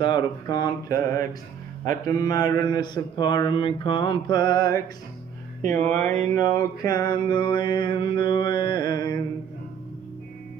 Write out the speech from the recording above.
Out of context at the Mariners apartment complex. You ain't no candle in the wind.